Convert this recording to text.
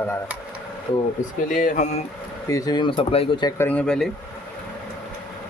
रहा है। तो इसके लिए हम PCB में सप्लाई को चेक करेंगे पहले।